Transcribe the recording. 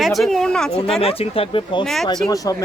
Matching ওড়না আছে, তাই না? ম্যাচিং থাকবে, ফলস পায়জামা সব।